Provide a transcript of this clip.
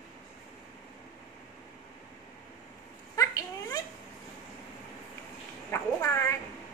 Đậu.